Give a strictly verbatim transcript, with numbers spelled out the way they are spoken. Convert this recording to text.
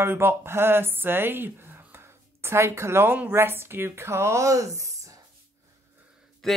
Robot Percy. Take along rescue cars.